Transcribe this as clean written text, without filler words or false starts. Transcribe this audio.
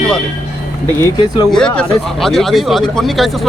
అంటే ఏ కేసులో కూడా అది కొన్ని కేసెస్లో.